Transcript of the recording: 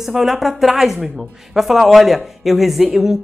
Você vai olhar para trás, meu irmão. Vai falar, olha, eu rezei, eu